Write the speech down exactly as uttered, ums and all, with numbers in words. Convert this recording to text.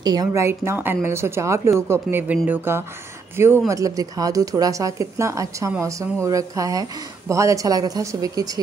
A M right now and मैंने सोचा आप लोगों को अपने विंडो का व्यू मतलब दिखा दूँ थोड़ा सा, कितना अच्छा मौसम हो रखा है। बहुत अच्छा लग रहा था सुबह के छः।